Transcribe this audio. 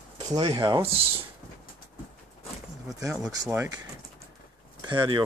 Playhouse. What that looks like. Patio